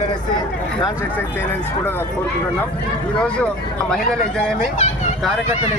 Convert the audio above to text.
అనేసి dance exercise చేయాలని కూడా కోరుకుంటున్నాం. ఈరోజు మహిళలు అయితేనేమి, కార్యకర్తలు.